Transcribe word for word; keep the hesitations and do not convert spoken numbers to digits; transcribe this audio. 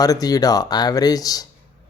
భారతీయుడా average.